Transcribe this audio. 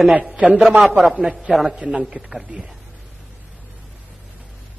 ने चंद्रमा पर अपने चरण चिन्हांकित कर दिए।